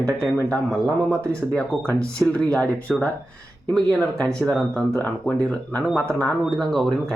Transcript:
Entertainment. Mallamma ಮಾತ್ರ ಈ ಸದ್ಯ ಯಾಕೋ ಕಾಣಿಸಿಲ್ರಿ ಎರಡು ಎಪಿಸೋಡ. ನಿಮಗೆ ಏನಾರು ಕಾಣಿಸಿದಾರ ಅಂತಂದ್ರೆ ಅನ್ಕೊಂಡಿರ. ನನಗೆ ಮಾತ್ರ ನಾನು ನೋಡಿದಂಗೆ ಅವ್ರೇನು.